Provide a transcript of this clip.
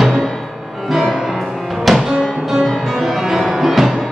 (no speech)